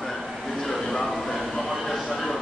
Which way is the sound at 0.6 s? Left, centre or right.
Centre.